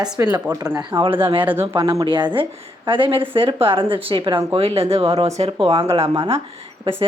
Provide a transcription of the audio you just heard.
டஸ்ட்பினில் போட்டுருங்க, அவ்வளோதான், வேறு எதுவும் பண்ண முடியாது. அதேமாரி செருப்பு அறந்துடுச்சு, இப்போ நாங்கள் கோயிலேருந்து வரோம், செருப்பு வாங்கலாமான்னா இப்போ.